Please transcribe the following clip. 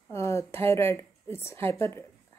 Thyroid, it's hyper.